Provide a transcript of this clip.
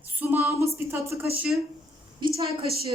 Sumağımız bir tatlı kaşığı, bir çay kaşığı.